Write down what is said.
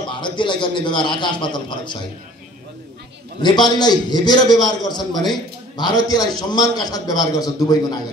भारतीयलाई गर्ने व्यवहार आकाश पाताल फरक छ। नेपालीलाई हेपेर व्यवहार गर्छन् भने भारतीयलाई सम्मानका साथ व्यवहार गर्छ दुबईको नागरिक।